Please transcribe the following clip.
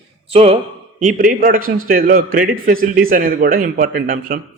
So ఈ pre production స్టేజ్లో credit facilities అనేది కూడా ఇంపార్టెంట్ అంశం.